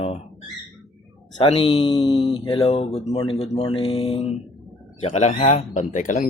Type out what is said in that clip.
Sunny, hello, good morning, good morning. Diyan ka lang ha, bantay ka lang.